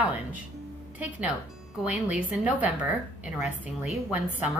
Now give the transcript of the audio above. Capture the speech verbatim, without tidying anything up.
Challenge. Take note, Gawain leaves in November, interestingly, when summer